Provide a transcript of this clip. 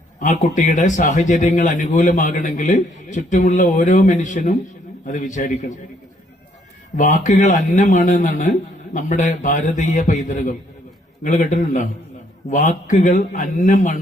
ആ കുട്ടിയുടെ സാഹചര്യങ്ങൾ അനുകൂലമാകണമെങ്കിൽ ചുറ്റുമുള്ള ഓരോ മനുഷ്യനും അത് വിചാരിക്കണം. വാക്കുകൾ അന്നമാണ് എന്നാണ് നമ്മുടെ ഭാരതീയ പൈതൃകം. നിങ്ങൾ കേട്ടിട്ടുണ്ടോ? വാക്കുകൾ അന്നമാണ്.